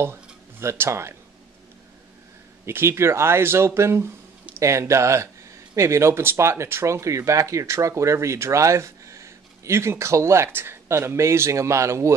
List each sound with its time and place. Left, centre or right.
0.0 s speech: right
2.6 s speech: right